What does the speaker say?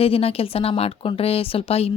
ದಿನ ಕೆಲಸನ ಮಾಡಿಕೊಂಡ್ರೆ ಸ್ವಲ್ಪ.